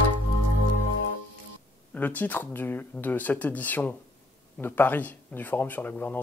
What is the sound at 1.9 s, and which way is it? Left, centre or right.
Speech, left.